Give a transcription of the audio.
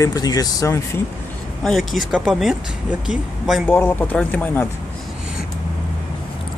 De injeção, enfim. Aí aqui escapamento e aqui vai embora lá para trás, não tem mais nada.